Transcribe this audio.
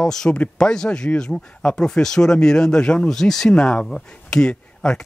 Sobre paisagismo, a professora Miranda já nos ensinava que a